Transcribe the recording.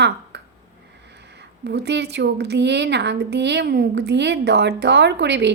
নাক। ভূতের চোখ দিয়ে, নাক দিয়ে, মুখ দিয়ে দর দর করে।